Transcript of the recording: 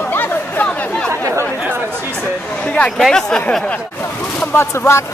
That's fucked up. She said. He got gangster. I'm about to rock.